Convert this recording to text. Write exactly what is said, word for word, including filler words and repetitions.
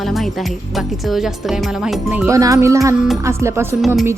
मला माहीत आहे, बाकीचं जास्त काही मला माहीत नाही. पण आम्ही लहान असल्यापासून मम्मी.